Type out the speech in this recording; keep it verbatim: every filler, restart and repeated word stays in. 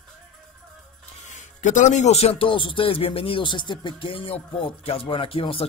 ¿Qué tal, amigos? Sean todos ustedes bienvenidos a este pequeño podcast. Bueno, aquí vamos a estar